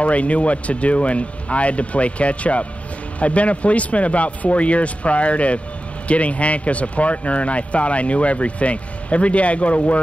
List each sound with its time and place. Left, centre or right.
0.0 s speech: left